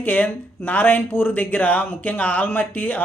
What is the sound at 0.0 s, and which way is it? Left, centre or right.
Speech, left.